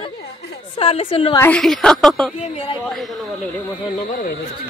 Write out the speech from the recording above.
सरले सुन्नु भएन।